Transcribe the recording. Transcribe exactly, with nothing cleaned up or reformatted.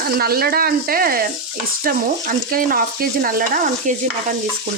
నల్లడ అంటే ఇష్టము, అందుకే నేను half KG నల్లడ, one KG mutton తీసుకుంటాను.